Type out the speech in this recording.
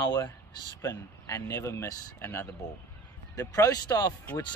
Power spin and never miss another ball. The pro staff would